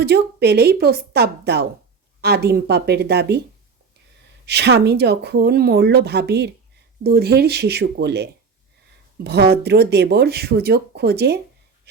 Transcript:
সুযোগ পেলেই প্রস্তাব দাও, আদিম পাপের দাবি। স্বামী যখন মরল ভাবির দুধের শিশু কোলে, ভদ্র দেবর সুযোগ খোঁজে।